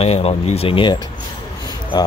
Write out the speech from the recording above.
Plan on using it.